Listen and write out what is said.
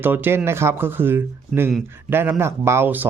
โตรเจนนะครับก็คือ 1. ได้น้ำหนักเบา